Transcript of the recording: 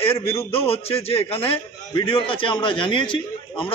এর বিরুদ্ধেও হচ্ছে যে এখানে বিডিওর কাছে আমরা জানিয়েছি। আমরা।